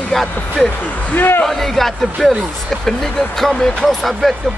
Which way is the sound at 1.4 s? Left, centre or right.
Centre.